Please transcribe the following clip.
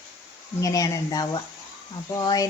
ഇങ്ങനെയാണ് ഉണ്ടാവുക. അപ്പോൾ.